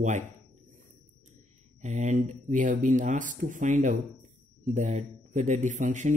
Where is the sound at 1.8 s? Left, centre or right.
Right.